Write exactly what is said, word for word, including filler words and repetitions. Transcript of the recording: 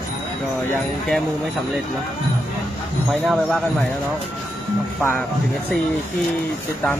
ก็ยังแก้มือไม่สำเร็จเนาะ ไฟหน้าไปว่ากันใหม่นะน้อง ฝากถึง เอฟ ซี ที่ติดตาม